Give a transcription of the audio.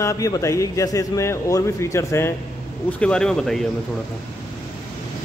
आप ये बताइए कि जैसे इसमें और भी फीचर्स हैं उसके बारे में बताइए हमें थोड़ा सा।